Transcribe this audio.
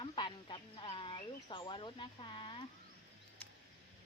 ำปั่นกับ ลูกเสาวรสนะคะ